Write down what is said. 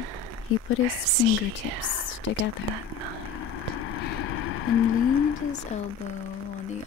He put his As he fingertips together that night and leaned his elbow on the